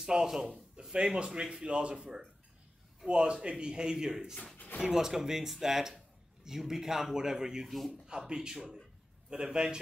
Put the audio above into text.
Aristotle, the famous Greek philosopher, was a behaviorist. He was convinced that you become whatever you do habitually, that eventually